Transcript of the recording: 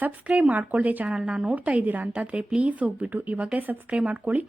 Subscribe ಮಾಡ್ಕೊಳ್ಳದೆ ಚಾನಲ್ನ ನೋಡ್ತಾ ಇದ್ದೀರಾ ಅಂತಂದರೆ ಪ್ಲೀಸ್ ಹೋಗ್ಬಿಟ್ಟು ಇವಾಗಲೇ ಸಬ್ಸ್ಕ್ರೈಬ್ ಮಾಡ್ಕೊಳ್ಳಿ.